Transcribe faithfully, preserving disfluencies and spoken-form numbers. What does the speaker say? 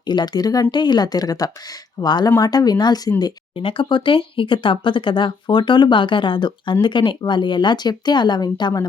ఇలా తిరగంటే ఇలా తిరుగుతాం. వాళ్ళ మాట వినాల్సిందే. వినకపోతే ఇక తప్పదు కదా, ఫోటోలు బాగా రాదు. అందుకనే వాళ్ళు ఎలా చెప్తే అలా వింటామన్నమాట.